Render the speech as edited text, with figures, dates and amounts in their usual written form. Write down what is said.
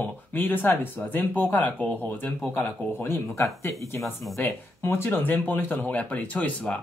ミールサービスは前方から後方、前方から後方に向かっていきますので、もちろん前方の人の方がやっぱりチョイスは